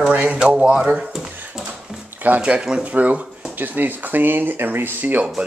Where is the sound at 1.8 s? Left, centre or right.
Centre.